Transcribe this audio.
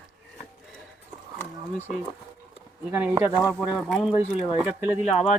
আমি সেই এখানে এইটা দেওয়ার পরে এবার বামুনগাছি চলে যাবে, এটা ফেলে দিলে আবার।